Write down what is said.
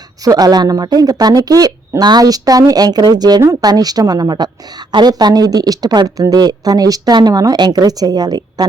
So అలా అన్నమాట. ఇంకా తనకి నా ఇష్టాన్ని ఎంకరేజ్ చేయడం తన ఇష్టం అన్నమాట. అరే తను ఇది ఇష్టపడుతుంది, తన ఇష్టాన్ని మనం ఎంకరేజ్ చేయాలి. తన